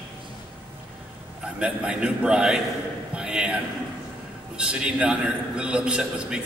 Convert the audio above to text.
I met my new bride, Myann, who's sitting down there a little upset with me.